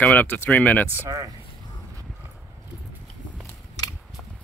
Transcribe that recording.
Coming up to 3 minutes. All right.